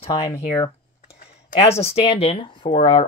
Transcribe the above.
Time here as a stand-in for our